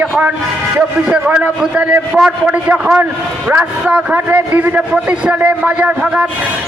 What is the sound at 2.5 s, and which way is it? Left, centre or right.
A man's voice, centre.